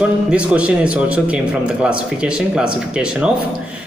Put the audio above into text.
This question is also came from the classification of